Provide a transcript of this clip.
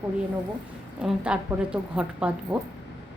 করিয়ে নেবো, তারপরে তো ঘট পাতবো।